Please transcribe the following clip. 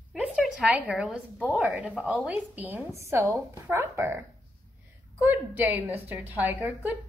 Mr. Tiger was bored of always being so proper. Good day, Mr. Tiger, good